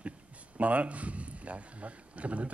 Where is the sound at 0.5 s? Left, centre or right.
Right.